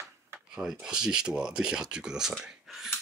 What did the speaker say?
はい。欲しい人はぜひ発注ください。